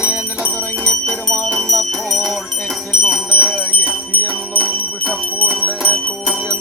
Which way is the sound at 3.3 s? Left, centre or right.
Centre.